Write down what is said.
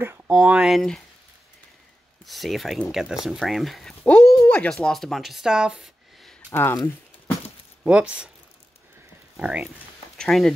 On, let's see if I can get this in frame. Oh, I just lost a bunch of stuff. Whoops. All right. Trying to